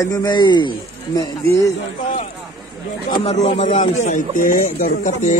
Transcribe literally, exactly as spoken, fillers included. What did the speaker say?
Numei me di amaru amarang saite darkate.